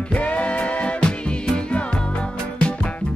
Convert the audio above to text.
Carry on.